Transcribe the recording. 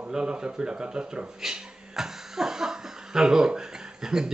Là, ça fut la catastrophe. Alors,